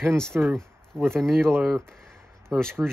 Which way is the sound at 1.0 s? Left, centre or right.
Centre.